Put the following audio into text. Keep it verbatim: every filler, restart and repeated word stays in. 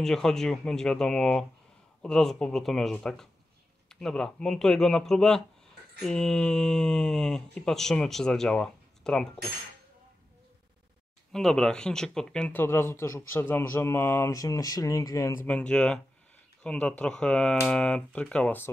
Będzie chodził, będzie wiadomo od razu po obrotomierzu, tak? Dobra, montuję go na próbę i, i patrzymy, czy zadziała w trampku. No dobra, Chińczyk podpięty, od razu też uprzedzam, że mam zimny silnik, więc będzie Honda trochę prykała sobie.